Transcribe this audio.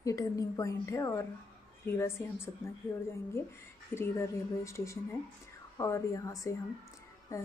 ये turning point है और रीवा से हम सतना की ओर जाएंगे। रीवा रेलवे स्टेशन है और यहाँ से हम।